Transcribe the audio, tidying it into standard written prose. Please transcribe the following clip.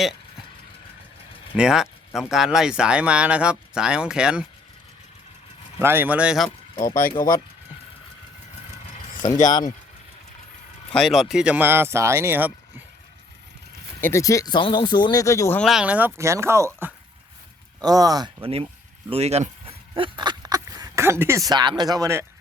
นี่ฮะทำการไล่สายมานะครับ สายของแขน ไล่มาเลยครับ ต่อไปก็วัด สัญญาณ pilot ที่จะมาสายนี่ครับ อิตาชิ220นี่ก็อยู่ข้างล่างนะครับ แขนเข้า เออวันนี้ลุยกัน คันที่สามนะครับวันนี้